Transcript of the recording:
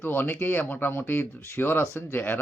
অনেকেই মোটামুটি শিওর আছেন যে এরা।